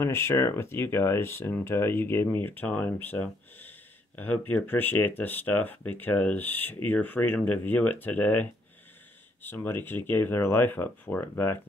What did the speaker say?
To share it with you guys, and you gave me your time, so I hope you appreciate this stuff, because your freedom to view it today, somebody could have gave their life up for it back.